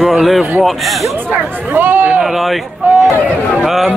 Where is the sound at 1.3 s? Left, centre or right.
Right.